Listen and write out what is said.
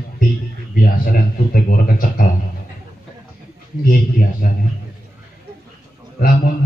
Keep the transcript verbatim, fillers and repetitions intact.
Ti biasanya itu tegur kecekel. Nggih biasanya. Lamun.